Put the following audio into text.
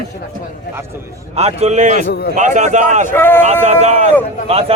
48, 5000, 5000, 5।